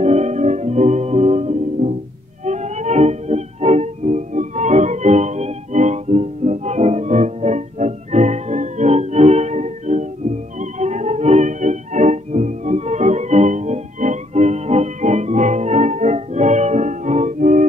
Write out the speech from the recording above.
(no speech)